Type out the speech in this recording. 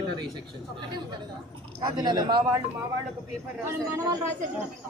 కాదు నాన్న, మా వాళ్ళు ఒక పేపర్ రాశారు. మన వాళ్ళు రాసేది.